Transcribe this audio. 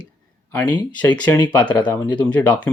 आणि शैक्षणिक पात्रता म्हणजे तुमचे डॉक्युमेंट.